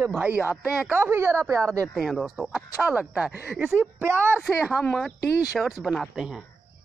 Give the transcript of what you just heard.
भाई आते हैं, काफ़ी ज़्यादा प्यार देते हैं दोस्तों, अच्छा लगता है। इसी प्यार से हम टी शर्ट्स बनाते हैं।